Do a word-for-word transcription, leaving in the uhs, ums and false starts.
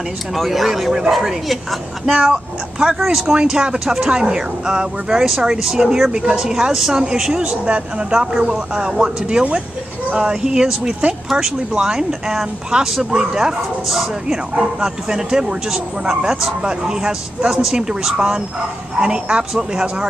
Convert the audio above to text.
Oh, He's going to be yeah. really, really pretty. Yeah. Now, Parker is going to have a tough time here. Uh, we're very sorry to see him here because he has some issues that an adopter will uh, want to deal with. Uh, he is, we think, partially blind and possibly deaf. It's, uh, you know, not definitive. We're just, we're not vets, but he has doesn't seem to respond, and he absolutely has a hard